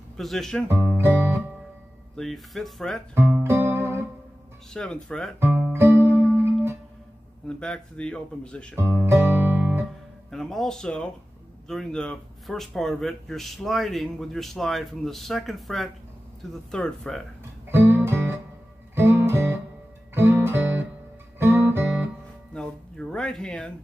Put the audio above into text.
Position, the 5th fret, 7th fret, and then back to the open position. And I'm also, during the first part of it, you're sliding with your slide from the 2nd fret to the 3rd fret. Now your right hand